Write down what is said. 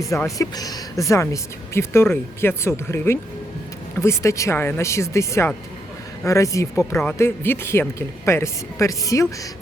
Засіб замість 1,5 500 гривень вистачає на 60 разів попрати від Хенкель. Персіл.